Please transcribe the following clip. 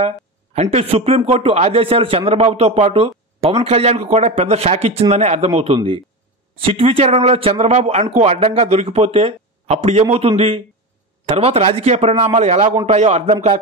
అంటే సుప్రీంకోర్టు ఆదేశాలు చంద్రబాబుతో పాటు పవన్ కళ్యాణ్కు కూడా పెద్ద షాక్ ఇచ్చిందనే అర్థమవుతుంది. సిట్ విచారణలో చంద్రబాబు అండ్కో అడ్డంగా దొరికిపోతే అప్పుడు ఏమవుతుంది? తర్వాత రాజకీయ పరిణామాలు ఎలాగుంటాయో అర్థం కాక.